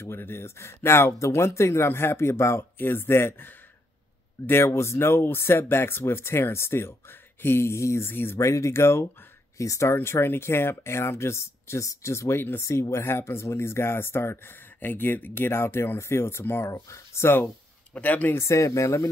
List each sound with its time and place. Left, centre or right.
0.0 s speech: left
9.9 s speech: left
17.9 s speech: left
18.4 s speech: left